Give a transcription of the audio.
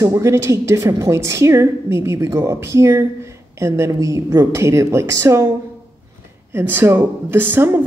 So we're going to take different points here. Maybe we go up here and then we rotate it like so. And so the sum of